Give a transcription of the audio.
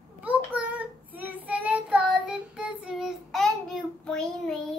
Bugün sizlere tarifte en büyük makinayı.